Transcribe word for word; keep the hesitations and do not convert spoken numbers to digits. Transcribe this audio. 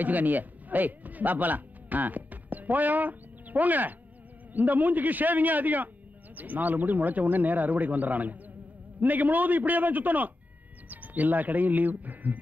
வச்சுக்க நீ. ஏய் வா போலாம். ஆ போயா போங்க. இந்த மூஞ்சிக்கு ஷேவிங்கே அதிகம். நாலு முடி முளைச்ச உடனே நேரா அறுவடைக்கு வந்துடுறானுங்க. இன்னைக்கு முழுவதும் இப்படியே தான் சுத்தணும். எல்லா கடையும் லீவ்.